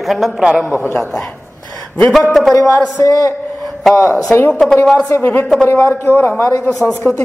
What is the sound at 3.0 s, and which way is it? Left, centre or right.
Speech, left.